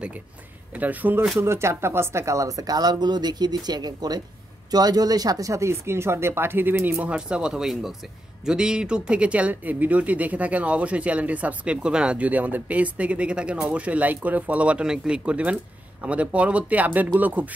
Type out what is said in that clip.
থেকে। এটার সুন্দর সুন্দর 4টা 5টা কালার আছে, কালারগুলো দেখিয়ে দিচ্ছি এক এক করে। চয়েস হলে সাথে সাথে স্ক্রিনশট দিয়ে পাঠিয়ে দিবেন ইমো, হোয়াটসঅ্যাপ অথবা ইনবক্সে। যদি ইউটিউব থেকে চ্যানেল ভিডিওটি দেখে থাকেন অবশ্যই চ্যানেলটি সাবস্ক্রাইব করবেন, আর যদি আমাদের পেজ থেকে দেখে থাকেন অবশ্যই লাইক করে ফলো বাটনে ক্লিক করে দিবেন। আমাদের পরবর্তী আপডেটগুলো খুব